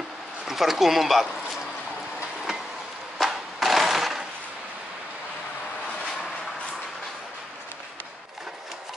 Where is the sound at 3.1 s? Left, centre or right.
Centre.